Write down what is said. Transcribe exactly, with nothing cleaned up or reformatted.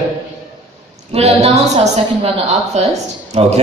We'll announce our second runner-up first. Okay.